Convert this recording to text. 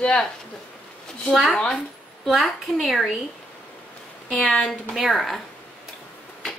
That Black Canary and Mera.